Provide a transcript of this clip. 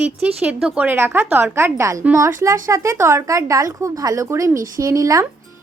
দিচ্ছি সেদ্ধ করে রাখা তরকার ডাল। মশলার সাথে তরকার ডাল খুব ভালো করে মিশিয়ে নিলাম।